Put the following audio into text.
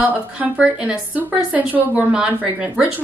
Of comfort in a super sensual gourmand fragrance. Rich